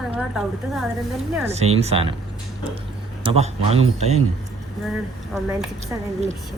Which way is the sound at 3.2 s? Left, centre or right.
Centre.